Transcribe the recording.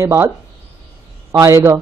बाद आएगा।